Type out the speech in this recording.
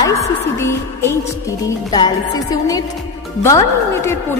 ICCD, HDD, dialysis unit, burn ইউনিটের।